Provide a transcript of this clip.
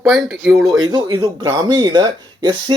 0.75. ಇದು ಗ್ರಾಮೀಣ SC.